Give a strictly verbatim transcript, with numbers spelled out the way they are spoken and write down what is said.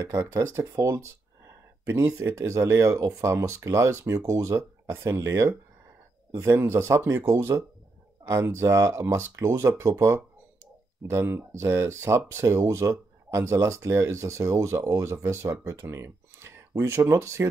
Characteristic folds. Beneath it is a layer of uh, muscularis mucosa, a thin layer, then the submucosa and the musculosa proper, then the subserosa, and the last layer is the serosa or the visceral peritoneum. We should notice here.